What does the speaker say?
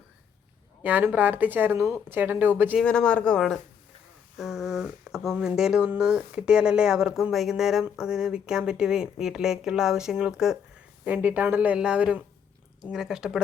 ഞാനും പ്രാർത്ഥിച്ചായിരുന്നു. ചേട്ടന്റെ ഉപജീവന മാർഗമാണ്. അപ്പം എന്തേലും ഒന്ന് കിട്ടിയാലല്ലേ അവർക്കും വൈകുന്നേരം അതിന് വിൽക്കാൻ പറ്റുകയും വീട്ടിലേക്കുള്ള ആവശ്യങ്ങൾക്ക് വേണ്ടിയിട്ടാണല്ലോ എല്ലാവരും ഇങ്ങനെ കഷ്ടപ്പെടുന്നത്.